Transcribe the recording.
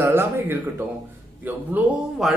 எல்லாமே இருக்கட்டும், எவ்வளோ.